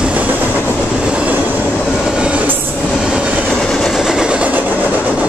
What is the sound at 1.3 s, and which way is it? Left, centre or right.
Train, right.